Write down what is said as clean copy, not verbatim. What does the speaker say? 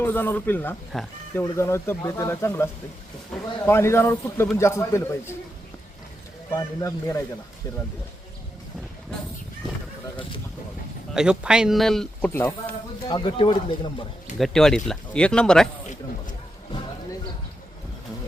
जेवढं जनावर पिल ना तेवढं जनावर तब्येतीला चांगलं असते. पाणी जनावर कुठलं पण जास्तच पिलं पाहिजे. पाणी मेन आहे त्याला शरीराला ते. ह्यो फायनल कुठला हो? हा गट्टेवाडीतला एक नंबर आहे. गट्टेवाडीतला एक नंबर आहे. एक नंबर.